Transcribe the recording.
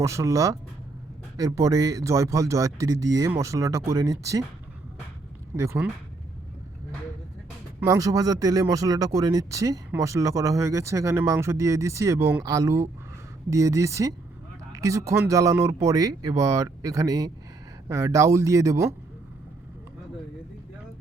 মশলা, এরপরে জয়ফল জয়ত্রী দিয়ে মশলাটা করে নিচ্ছি। দেখুন, মাংস ভাজা তেলে মশলাটা করে নিচ্ছি। মশলা করা হয়ে গেছে। এখানে মাংস দিয়ে দিচ্ছি এবং আলু দিয়ে দিয়েছি। কিছুক্ষণ জ্বালানোর পরে এবার এখানে ডাউল দিয়ে দেব।